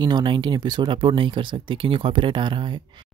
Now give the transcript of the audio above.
और 19 episode upload नहीं कर सकते क्योंकि कॉपीराइट आ रहा है।